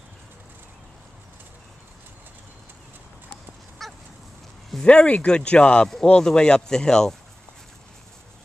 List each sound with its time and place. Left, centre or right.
3.8 s goose: centre
4.8 s speech: left